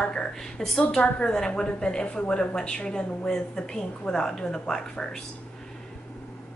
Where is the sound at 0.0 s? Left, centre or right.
Centre.